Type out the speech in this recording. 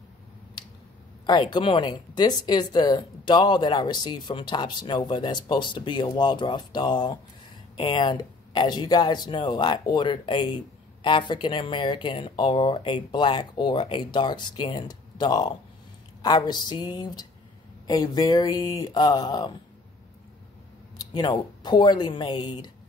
All right, good morning. This is the doll that I received from Topsnova that's supposed to be a Waldorf doll. And as you guys know, I ordered a African-American or a black or a dark-skinned doll. I received a very, poorly made.